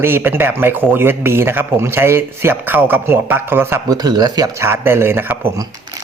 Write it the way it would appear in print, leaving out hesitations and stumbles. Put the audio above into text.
รี่เป็นแบบไมโคร USB นะครับผมใช้เสียบเข้ากับหัวปลั๊กโทรศัพท์มือถือและเสียบชาร์จได้เลยนะครับผม